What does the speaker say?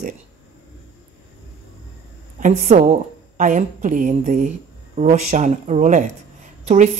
And so I am playing the Russian roulette to